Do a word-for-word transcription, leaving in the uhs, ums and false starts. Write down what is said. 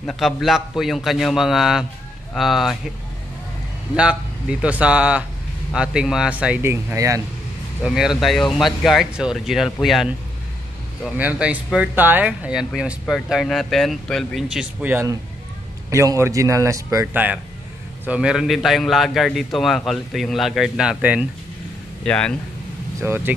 Naka-black po yung kanyang mga uh, lock dito sa ating mga siding. Ayan. So meron tayong mudguard. So original po yan. So meron tayong spare tire. Ayan po yung spare tire natin. twelve inches po yan. Yung original na spare tire. So meron din tayong lugard dito mga kol. Ito yung lugard natin. Yan. So check.